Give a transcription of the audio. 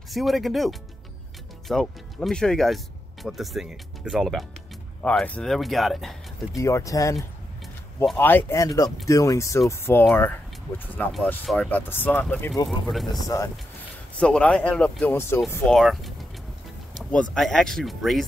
See what it can do. So let me show you guys what this thing is all about. All right, so there we got it, the DR10. What I ended up doing so far, which was not much, sorry about the sun. Let me move over to this side. So what I ended up doing so far was I actually raised